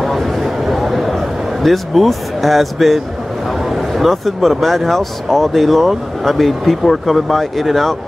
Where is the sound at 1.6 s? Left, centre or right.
Centre.